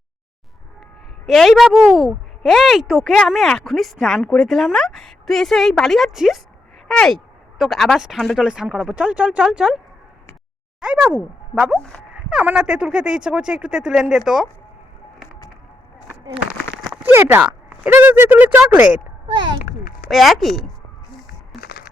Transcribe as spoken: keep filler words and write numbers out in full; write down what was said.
এই বাবু, এই তোকে আমি এখনই স্নান করে দিলাম না, তুই এসে এই বালি খাচ্ছিস? এই তোকে আবার ঠান্ডা জলে স্নান করাবো, চল চল চল চল। এই বাবু, বাবু, আমার না তেঁতুল খেতে ইচ্ছা করছে, একটু তেঁতুল এনে দে তো। কি এটা? এটা তো তেঁতুলের চকলেট। ওই একই।